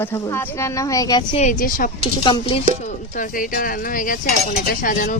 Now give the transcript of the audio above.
কথা বলছি। ভাত রান্না হয়ে গেছে, এই যে সবকিছু কমপ্লিট, তরকারিটাও রান্না হয়ে গেছে। এখন এটা সাজানোর।